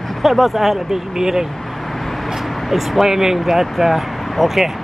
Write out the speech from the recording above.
They must have had a big meeting explaining that, okay,